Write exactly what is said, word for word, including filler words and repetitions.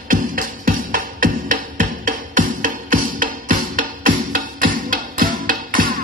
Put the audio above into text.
(no speech)